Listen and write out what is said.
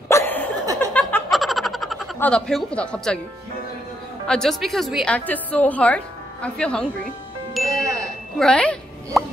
아, 나 배고프다, 갑자기. 아, just because we acted so hard, I feel hungry. Yeah. Right?